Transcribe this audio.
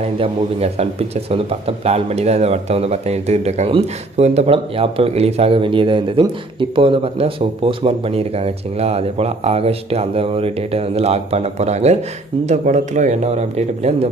India மூவிங்க Sun pictures வந்து பார்த்தா plan பண்ணி தான் இந்த படத்தை வந்து பார்த்தா எடுத்துக்கிட்டு இருக்காங்க. ஸோ இந்த படம் ஏப்ரல் ரிலீஸ் ஆக வேண்டியதாக இருந்தது. இப்போ வந்து பார்த்தீங்கன்னா ஸோ போஸ்ட்மான் பண்ணியிருக்காங்க சரிங்களா. அதே போல் ஆகஸ்ட் அந்த ஒரு டேட்டை வந்து லாக் பண்ண போகிறாங்க. இந்த படத்தில் என்ன ஒரு அப்டேட் அப்படின்னா, இந்த